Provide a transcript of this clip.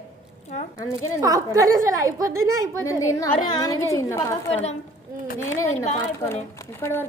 అందుకే నేను పాప్కార్న్ అసలు అయిపోతేనే అయిపోతుంది. నేను తిన్నా, నేనే తిన్నా పాప్కార్న్, నేనే తిన్నా పాప్కార్న్ ఇప్పటి వరకు.